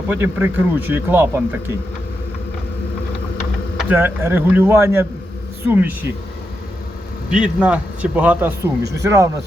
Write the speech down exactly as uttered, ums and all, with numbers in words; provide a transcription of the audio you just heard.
Потім прикручую, клапан такий. Це регулювання суміші. Бідна чи багата суміш. Ну, все одно.